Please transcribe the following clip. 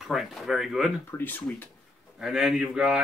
Print. Very good. Pretty sweet. And then you've got